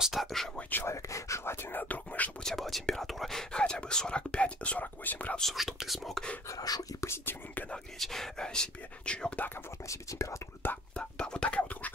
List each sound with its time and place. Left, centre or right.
0.0 s speech: centre
0.6 s speech: left
0.8 s speech: left
1.4 s speech: left
2.4 s speech: centre; by 5.3 s left
5.4 s speech: centre
6.5 s speech: left
7.1 s speech: left
8.0 s speech: centre
9.8 s speech: left
10.6 s speech: left
11.0 s speech: centre